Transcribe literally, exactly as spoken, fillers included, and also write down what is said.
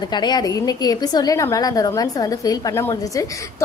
கிடையாது. இன்னைக்கு எபிசோட்லேயே நம்மளால அந்த ரொமான்ஸை வந்து ஃபீல் பண்ண முடிஞ்சிச்சு.